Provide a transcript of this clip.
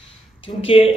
کیونکہ۔